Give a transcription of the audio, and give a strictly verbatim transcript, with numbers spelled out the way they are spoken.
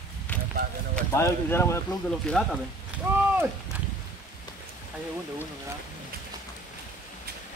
Vaya que hiciéramos el club de los piratas, ¿ve? ¡Uy! Ahí segundo uno, ¿verdad?